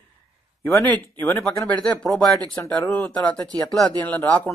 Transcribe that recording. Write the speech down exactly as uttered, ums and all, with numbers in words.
ఇవన్నీ ఇవన్నీ పక్కన పెడితే ప్రోబయోటిక్స్ అంటారు. తర్వాత ఎట్లా దీనిలో రాకుండా.